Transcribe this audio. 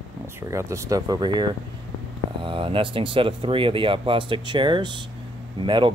Almost forgot this stuff over here. Nesting set of 3 of the plastic chairs. Metal.